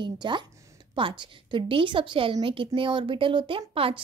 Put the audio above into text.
3 4 5। तो D subshell में कितने ऑर्बिटल होते हैं? 5।